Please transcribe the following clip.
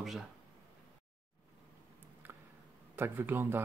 Dobrze. Tak wygląda.